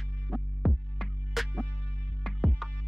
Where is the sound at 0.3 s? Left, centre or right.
Centre.